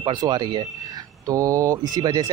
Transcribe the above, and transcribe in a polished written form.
परसों आ रही है, तो इसी वजह से।